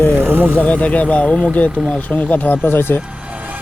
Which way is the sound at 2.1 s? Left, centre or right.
Left.